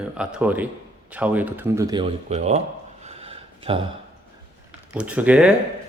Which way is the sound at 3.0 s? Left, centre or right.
Right.